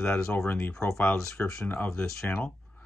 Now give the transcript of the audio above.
That is over in the profile description of this channel.